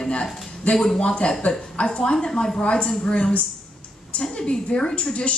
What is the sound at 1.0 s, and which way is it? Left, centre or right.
A woman's voice, left.